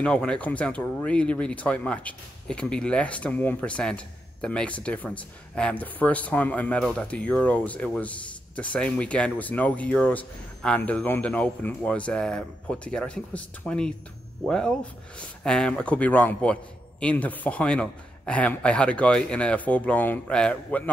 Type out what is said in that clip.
When it comes down to a really, really tight match, it can be less than 1% that makes a difference. The first time I medaled at the Euros, it was the same weekend. It was Nogi Euros and the London Open was put together. I think it was 2012. I could be wrong, but in the final, I had a guy in a full-blown,